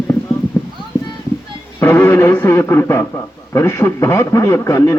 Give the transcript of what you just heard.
ప్రభువైన యేసయ్య కృప, పరిశుద్ధాత్ముని యొక్క అన్ని.